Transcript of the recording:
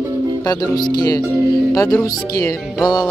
Под русские.